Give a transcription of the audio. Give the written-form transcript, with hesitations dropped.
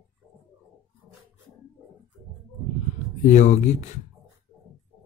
यौगिक।